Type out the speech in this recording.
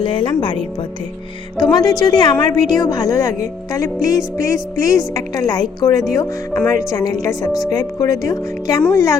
এলাম বাড়ির পথে। তোমাদের যদি আমার ভিডিও ভালো লাগে তাহলে please please please একটা লাইক করে দিও, আমার চ্যানেলটা সাবস্ক্রাইব করে দিও। কেমন লাগলো?